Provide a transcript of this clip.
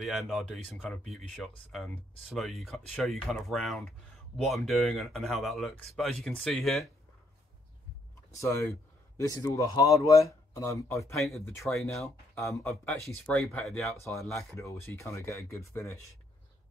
The end, I'll do some kind of beauty shots and show you kind of round what I'm doing and how that looks. But as you can see here, so this is all the hardware, and I've painted the tray now. I've actually spray painted the outside and lacquered it all, so you kind of get a good finish.